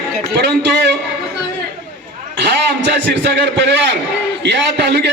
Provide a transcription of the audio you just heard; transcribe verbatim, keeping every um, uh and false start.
परंतु हा आमचा क्षीरसागर परिवार या तालुक्यात.